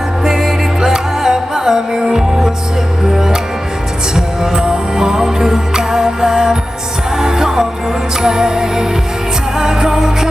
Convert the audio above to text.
ไม่ได้แปลว่าไม่รู้สึกอะไรถ้าเธอลองมองดูตามและภาษาของหัวใจ เธอคงเข้า